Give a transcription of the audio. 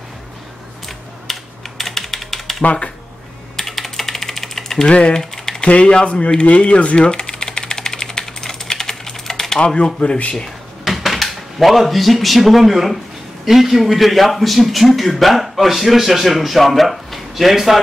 Bak. R, T yazmıyor, Y yazıyor. Abi yok böyle bir şey. Valla diyecek bir şey bulamıyorum. İyi ki bu videoyu yapmışım çünkü ben aşırı şaşırdım şu anda. James.